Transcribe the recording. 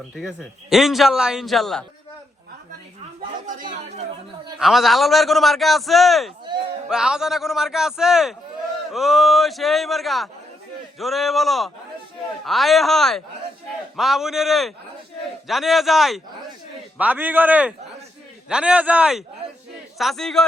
ঠিক আছে। ইনশাল্লাহ ইনশাল্লাহ। আমার জালাল ভাইয়ের কোনো মার্কা আছে? ওই আওয়াজ না, কোনো মার্কা আছে? ও সেই মার্কা, জোরে বলো। হায় হায়, মা বোনেরে জানিয়ে যাই, ভাবি করে জানিয়ে যাই, চাচি করে।